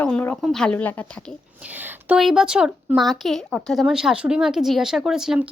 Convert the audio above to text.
অন্যরকম ভালো লাগা থাকে। তো এই বছর মাকে, অর্থাৎ আমার শাশুড়ি মাকে জিজ্ঞাসা করেছিলাম।